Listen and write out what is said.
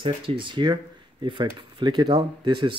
Safety is here. If I flick it out, this is